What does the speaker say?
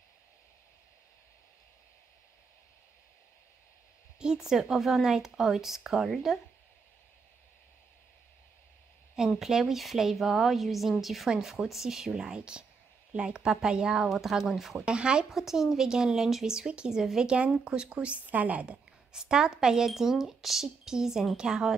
Eat the overnight oats cold and play with flavor using different fruits if you like, like papaya or dragon fruit. My high protein vegan lunch this week is a vegan couscous salad. Start by adding chickpeas and carrots.